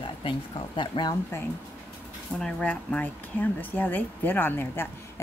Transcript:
That thing's called, that round thing. When I wrap my canvas, yeah, they fit on there. That.